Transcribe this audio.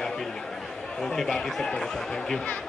आप ही लेकर। ओके, बाकी सब बड़े था। Thank you.